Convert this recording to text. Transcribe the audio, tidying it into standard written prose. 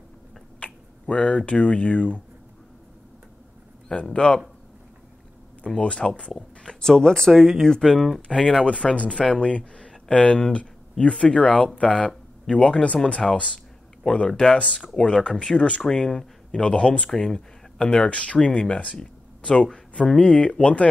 Where do you end up the most helpful? So let's say you've been hanging out with friends and family and you figure out that you walk into someone's house or their desk or their computer screen, the home screen, and they're extremely messy. So for me, one thing